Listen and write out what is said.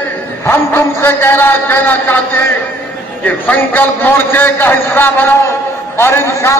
हम तुमसे कहना चाहते हैं कि संकल्प मोर्चे का हिस्सा बनो और इंशाअल्लाह।